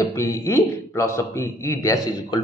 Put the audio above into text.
PE plus PE dash is equal.